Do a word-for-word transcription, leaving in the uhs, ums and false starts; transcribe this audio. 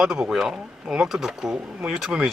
영화도 보고요. 뭐 음악도 듣고 뭐 유튜브 뮤직.